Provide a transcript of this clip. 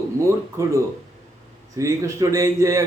మూర్ఖుడు. శ్రీకృష్ణుడేం.